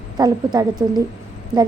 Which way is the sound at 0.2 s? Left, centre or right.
Centre.